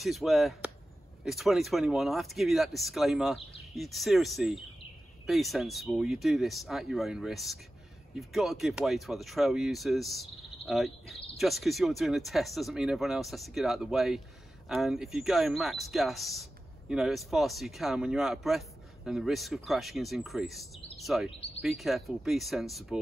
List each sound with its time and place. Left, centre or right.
0.0 s speech: centre